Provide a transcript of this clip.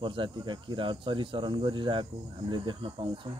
प्रजातिका किराहरू चरीचरण गरिरहेको हामीले देख्न पाउँछौँ।